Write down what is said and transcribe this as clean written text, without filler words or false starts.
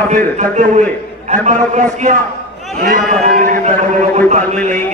फिर चलते हुए एम्पायर क्रॉस किया, लेकिन बैटर का कोई तालमेल नहीं।